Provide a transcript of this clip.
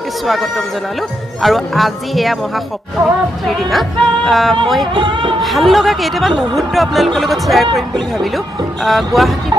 স্বাগতম জনালোঁ। আৰু আজি এয়া মহাসপ্তমী তিথিৰ দিনা মই ভাল লগা কেইটামান মুহূৰ্ত আপোনালোকৰ লগত শ্বেয়াৰ কৰিম বুলি ভাবিলোঁ। গুৱাহাটী।